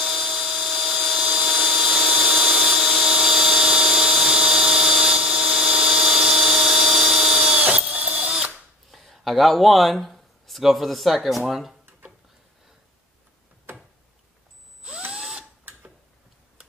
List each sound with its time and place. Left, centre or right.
0.0 s dental drill: centre
1.2 s tools: right
8.3 s drill: centre
8.9 s speech: centre